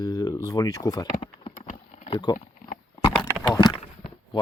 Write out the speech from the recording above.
Zwolnić kufer. Tylko o.